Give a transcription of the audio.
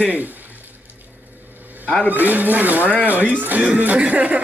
I'd have been moving around. He's still in.